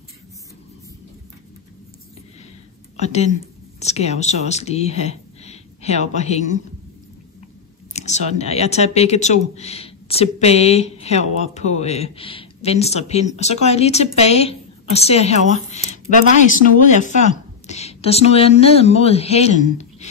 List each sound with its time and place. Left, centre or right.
3.0 s speech: centre
7.9 s speech: centre
16.6 s speech: left
19.6 s a sound: centre